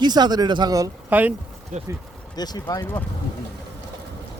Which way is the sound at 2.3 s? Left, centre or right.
Left.